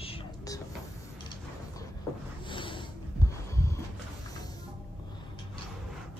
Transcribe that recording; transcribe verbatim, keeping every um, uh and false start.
Shit.